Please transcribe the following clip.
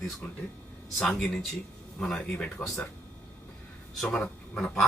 తీసుకుంటే సాంగి నుంచి మన ఈవెంట్కి వస్తారు. సో మన.